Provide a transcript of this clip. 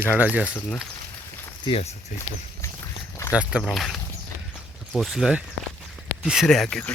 झाडं जी असतात ना, ती असतात थंयसर जास्त प्रमाणात. पोचलो आहे तिसऱ्या आकेकडे.